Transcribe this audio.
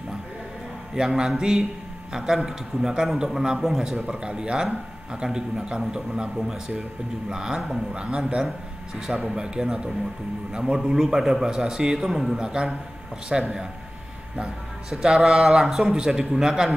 Nah, yang nanti akan digunakan untuk menampung hasil perkalian, akan digunakan untuk menampung hasil penjumlahan, pengurangan, dan sisa pembagian atau modulo. Nah, modulo pada bahasa C itu menggunakan persen ya. Nah, secara langsung bisa digunakan.